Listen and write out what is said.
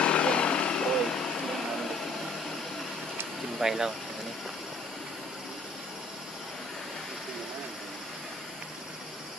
กินไปแล้วอันนี้.